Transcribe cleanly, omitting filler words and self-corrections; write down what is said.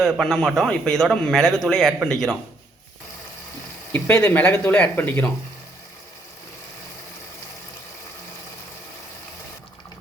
பண்ண மாட்டோம். இப்போ இதோட மிளகுத்தூளை ஆட் பண்ணிக்கிறோம். இப்போ இது மிளகுத்தூளை ஆட் பண்ணிக்கிறோம்.